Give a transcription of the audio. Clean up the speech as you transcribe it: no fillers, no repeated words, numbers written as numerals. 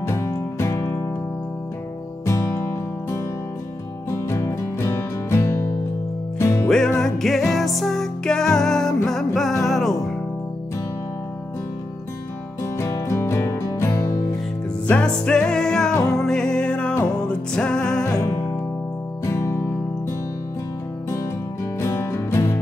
Well, I guess I got my bottle, 'cause I stay on it all the time.